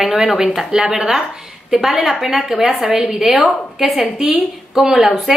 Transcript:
$9.90. La verdad, te vale la pena que vayas a ver el video, qué sentí, cómo la usé.